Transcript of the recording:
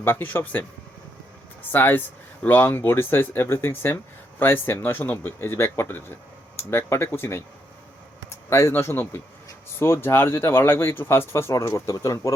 বাকি সব same, size, long, body size, everything same, price same, 990। এই যে ব্যাক পার্টে, ব্যাক পার্টে কুচি নেই, প্রাইস 990। সো যার যেটা ভালো লাগবে একটু fast fast order করতে হবে। চলুন।